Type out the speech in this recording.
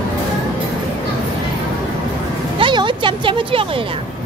要用尖尖的酱的啦。